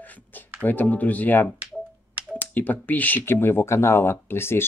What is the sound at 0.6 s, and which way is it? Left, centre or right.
Speech, left.